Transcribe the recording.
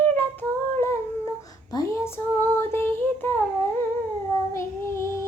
ತೋಳನ್ನು ಬಯಸೋದೇ ಹಿತವಲ್ಲವೇ.